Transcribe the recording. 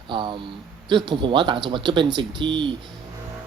คือผมว่าต่างจังหวัดก็เป็นสิ่งที่